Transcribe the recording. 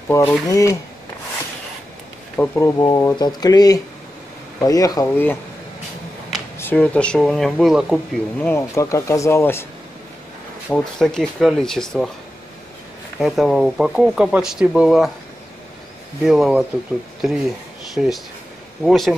Пару дней попробовал этот клей, поехал и все это, что у них было, купил. Но, как оказалось, вот в таких количествах. Этого упаковка почти была. Белого тут 3, 6, 8.